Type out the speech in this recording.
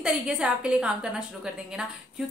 तरीके से आपके लिए काम करना शुरू कर देंगे ना, क्योंकि।